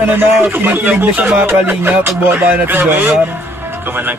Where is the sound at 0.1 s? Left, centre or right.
Right.